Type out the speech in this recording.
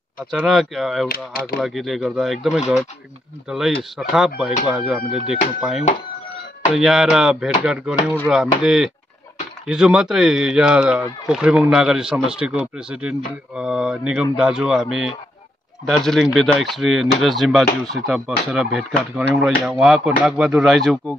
अचानक एउटा आगलागीले गर्दा एकदमै घर डल्लै सखाप भएको आज हामीले देख्न पायौँ र यहाँ आएर भेटघाट गऱ्यौँ। र हामीले हिजो मात्रै यहाँ पोखरीमुख नागरिक समष्टिको प्रेसिडेन्ट निगम दाजु, हामी दार्जिलिङ विधायक श्री निरज जिम्बाज्यूसित बसेर भेटघाट गऱ्यौँ र यहाँ उहाँको नागबहादुर राईज्यूको।